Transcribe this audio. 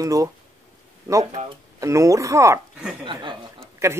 มดู นก หนูทอด กระเที